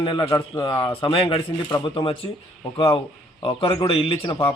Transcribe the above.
నెలల సమయం గడిచింది. ప్రభుత్వం వచ్చి ఒక్కరికి కూడా ఇల్లు ఇచ్చిన.